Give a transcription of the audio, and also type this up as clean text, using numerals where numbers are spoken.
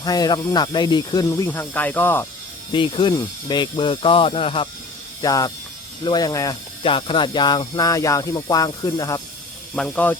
ให้รับน้ำหนักได้ดีขึ้นวิ่งทางไกลก็ดีขึ้นเบรกเบอร์ก็นั่นแหละครับ จากเรียกว่ายังไงอะจากขนาดยางหน้ายางที่มันกว้างขึ้นนะครับ มันก็